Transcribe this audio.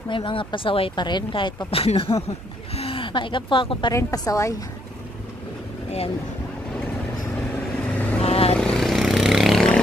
May mga pasaway pa rin kahit papano. May kapwa ko pa rin pasaway. Ayan. At